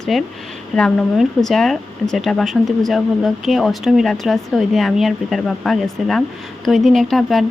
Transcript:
রামনবমীর পূজার যেটা বাসন্তী পূজা উপলক্ষে অষ্টমী রাত্র আসলো, ওই দিন আমি আর প্রীতার বাবা গেছিলাম। তো ওই দিন একটা।